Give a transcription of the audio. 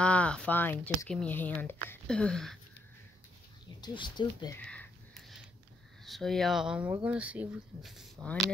Ah, fine. Just give me a hand. Ugh. You're too stupid. So yeah, we're gonna see if we can find